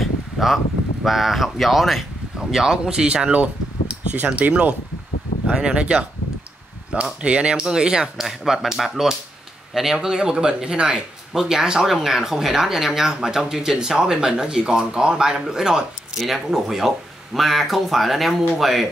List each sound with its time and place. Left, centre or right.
0.0 s a sound: centre
1.0 s speech: centre
2.3 s speech: centre; by 4.7 s right
5.5 s speech: centre
7.2 s speech: right; by 18.9 s centre